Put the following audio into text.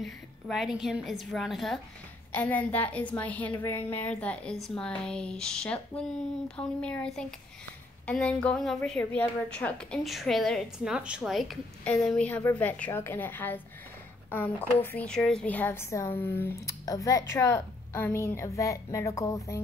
Riding him is Veronica. And then that is my Hanoverian mare. That is my Shetland pony mare, I think. And then going over here, we have our truck and trailer. It's not Schleich. And then we have our vet truck, and it has cool features. We have a vet truck, I mean a vet medical thing.